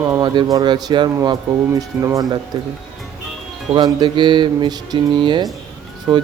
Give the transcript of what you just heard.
আমাদের বড়গাছিয়ার মহাপ্রভু মিষ্টান্ন ভাণ্ডার থেকে। ওখান থেকে মিষ্টি নিয়ে সোজা।